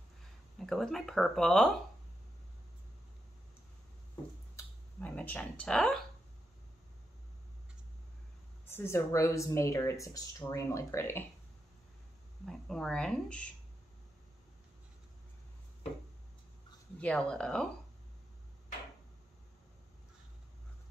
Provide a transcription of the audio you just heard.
I go with my purple, my magenta. This is a rose madder. It's extremely pretty. My orange, yellow.